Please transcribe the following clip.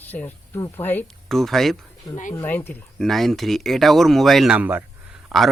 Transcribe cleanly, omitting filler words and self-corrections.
25 25 93। 93। এটা ওর mobile number. আরও।